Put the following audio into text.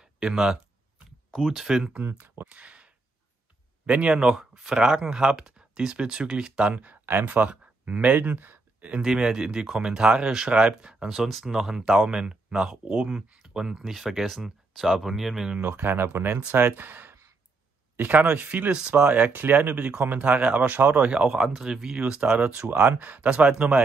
Immer gut finden. Wenn ihr noch Fragen habt diesbezüglich, dann einfach melden, indem ihr in die Kommentare schreibt. Ansonsten noch einen Daumen nach oben und nicht vergessen zu abonnieren, wenn ihr noch kein Abonnent seid. Ich kann euch vieles zwar erklären über die Kommentare, aber schaut euch auch andere Videos da dazu an. Das war jetzt nur mal